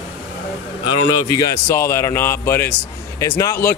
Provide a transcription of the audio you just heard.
I don't know if you guys saw that or not, but it's not looking.